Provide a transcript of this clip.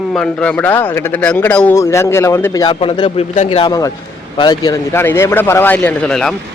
பண்ணுறோம்டா கிட்டத்தட்ட எங்கட இலங்கையில் வந்து இப்போ யாழ்ப்பாணத்தில் இப்படி இப்படி தான் கிராமங்கள் வளர்ச்சி அடைஞ்சிட்டு. ஆனால் இதே விட பரவாயில்லைன்னு சொல்லலாம்.